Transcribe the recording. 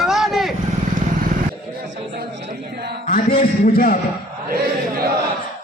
આદેશ મુજબ.